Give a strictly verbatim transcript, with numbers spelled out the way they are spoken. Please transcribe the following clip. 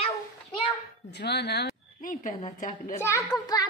जवान आ नहीं पहना चाक डर। चाक।